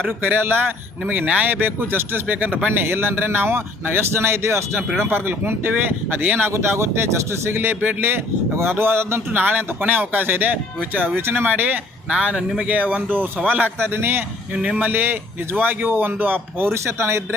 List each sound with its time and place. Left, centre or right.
0.2 s speech: right
6.5 s speech: right
16.7 s speech: right